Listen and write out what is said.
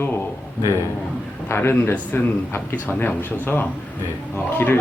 네. 다른 레슨 받기 전에 오셔서 네. 귀를